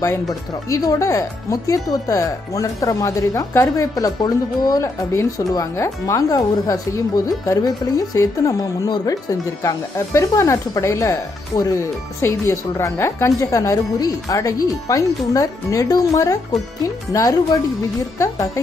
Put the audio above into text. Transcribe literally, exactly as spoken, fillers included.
பயன்படுத்துறோம். இதோட முக்கியத்துவத்தை உணர்த்துற மாதிரி தான் கருவேப்பிலை கொழுந்து போல அப்படின்னு சொல்லுவாங்க. மாங்காய் ஊறுகாய் செய்யும் போது கருவேப்பிலையும் சேர்த்து நம்ம முன்னோர்கள் செஞ்சிருக்காங்க. பெரும்பானாற்றுப்படையில ஒரு செய்தியை சொல்றாங்க. கஞ்சக நறுபுரி அழகி பைந்துணர் நெடுமர கொக்கின் நறுவடி விதிர்த்த தகை.